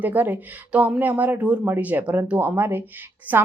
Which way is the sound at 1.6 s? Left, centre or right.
Right.